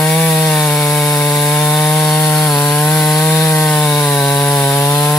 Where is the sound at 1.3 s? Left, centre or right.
Centre.